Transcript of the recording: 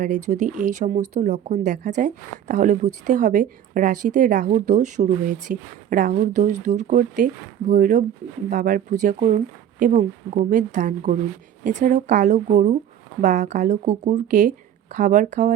যদি এই সমস্ত লক্ষণ দেখা যায় তাহলে বুঝতে হবে রাশিতে রাহুর দোষ শুরু হয়েছে। রাহুর দোষ দূর করতে ভৈরব বাবার পূজা করুন এবং গোমেদ দান করুন। এছাড়াও কালো গরু বা কালো কুকুরকে খাবার খাওয়া।